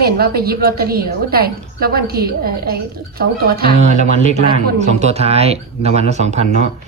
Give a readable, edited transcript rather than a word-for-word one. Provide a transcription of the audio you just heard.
เห็นว่าไปหยิบลอตเตอรี่แล้วได้รางวัลที่ไอ้สองตัวท้าย เออรางวัลเลขล่าง หลายคนอยู่ สองตัวท้ายรางวัลละ2,000เนาะ